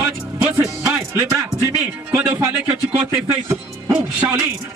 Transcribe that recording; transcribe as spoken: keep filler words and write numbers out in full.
Você vai lembrar de mim quando eu falei que eu te cortei feito um Shaolin.